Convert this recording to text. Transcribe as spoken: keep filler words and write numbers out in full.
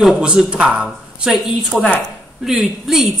又不是糖，所以一错在氯粒。